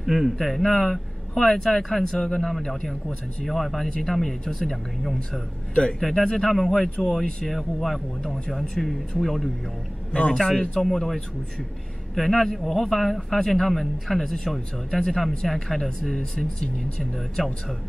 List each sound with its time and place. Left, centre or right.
0.0 s speech: centre
0.4 s speech: centre
5.8 s speech: centre
10.1 s speech: centre